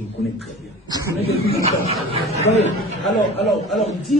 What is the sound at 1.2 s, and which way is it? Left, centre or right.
Speech, right.